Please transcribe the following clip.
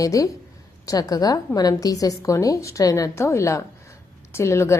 ఇది చక్కగా మనం తీసేసుకొని స్ట్రైనర్తో ఇలా చిల్లులు.